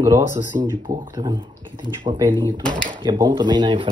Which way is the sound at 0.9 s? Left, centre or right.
Right.